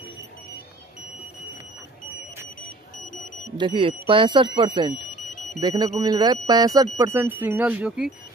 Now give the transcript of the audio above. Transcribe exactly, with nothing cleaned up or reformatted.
देखिए पैंसठ परसेंट देखने को मिल रहा है, पैंसठ परसेंट सिग्नल जो कि।